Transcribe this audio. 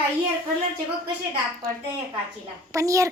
Hair कलरचे बघ कसे डाग पडते या काचीला. पण हेअर.